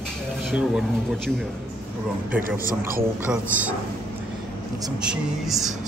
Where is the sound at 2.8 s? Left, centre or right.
Right.